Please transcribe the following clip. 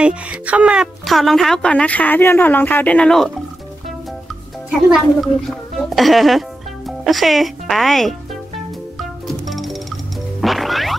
เข้ามาถอดรองเท้าก่อนนะคะ พี่นนท์ถอดรองเท้าด้วยนะลูก ฉันวางรองเท้า โอเค ไป